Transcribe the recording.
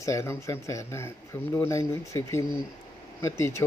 แสน2-3 แสนนะฮะผมดูในหนังสือพิมพ์ มติช